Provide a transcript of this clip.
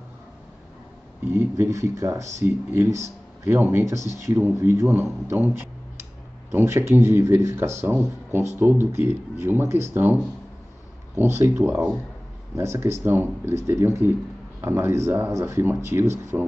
E verificar se eles realmente assistiram o vídeo ou não. Então, o check-in de verificação constou do quê? De uma questão conceitual. Nessa questão, eles teriam que analisar as afirmativas que foram